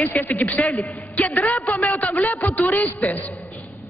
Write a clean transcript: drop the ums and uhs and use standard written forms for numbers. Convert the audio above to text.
Στην Κυψέλη και ντρέπομαι όταν βλέπω τουρίστες.